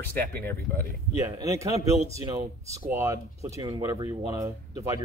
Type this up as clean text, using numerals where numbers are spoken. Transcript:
Stepping everybody. Yeah, and it kind of builds, you know, squad, platoon, whatever you want to divide your